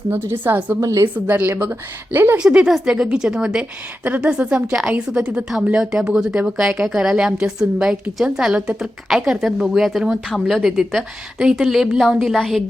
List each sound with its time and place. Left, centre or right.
0.1 s speech: right
0.8 s speech: right
1.0 s speech: right
2.4 s a woman's voice: centre